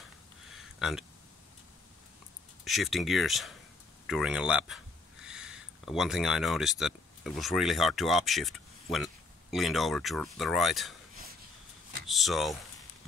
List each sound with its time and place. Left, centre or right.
0.6 s a sound: centre
2.6 s speech: centre
12.1 s speech: centre